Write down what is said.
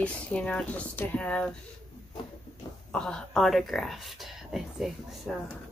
You know, just to have autographed, I think so.